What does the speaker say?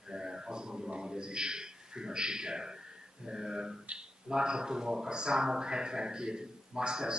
Azt gondolom, hogy ez is külön siker. Láthatóak a számok, 72 Masters.